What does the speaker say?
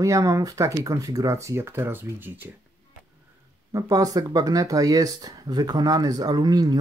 Ja mam w takiej konfiguracji, jak teraz widzicie. No, pasek bagneta jest wykonany z aluminium.